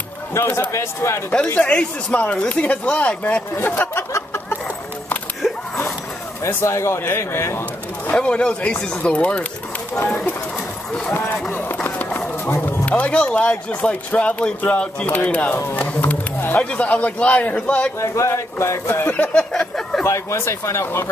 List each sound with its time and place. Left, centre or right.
0.5 s speech: left
1.5 s speech: centre
3.5 s speech: left
4.1 s chicken: left
6.4 s speech: left
8.1 s speech: centre
11.5 s run: left
12.9 s speech: centre
18.0 s speech: left
19.3 s a sound: centre
20.1 s speech: left